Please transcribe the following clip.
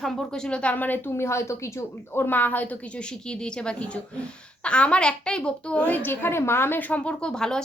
সম্পর্ক ছিল, তার মানে তুমি হয়তো কিছু, ওর মা হয়তো কিছু শিখিয়ে দিয়েছে বা কিছু। তা আমার একটাই বক্তব্য হয়, যেখানে মা মেয়ের সম্পর্ক ভালো আছে।